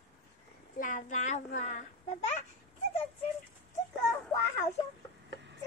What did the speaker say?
喇叭花，爸爸，这个花好像。